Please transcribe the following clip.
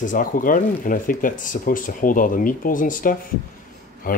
This is Aquagarden, and I think that's supposed to hold all the meeples and stuff. I don't